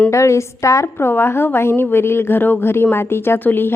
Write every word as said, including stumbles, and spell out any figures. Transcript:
मंडळी, स्टार प्रवाह वाहिनीवरील घरोघरी मातीच्या चुली.